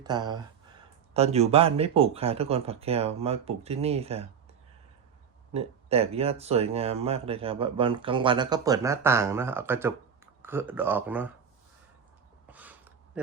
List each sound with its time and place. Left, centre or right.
0.0 s speech: centre
5.5 s speech: right; by 11.3 s centre
12.5 s a sound: centre